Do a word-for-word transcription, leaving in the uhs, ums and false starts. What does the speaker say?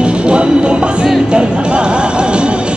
Cuando pase el carnaval.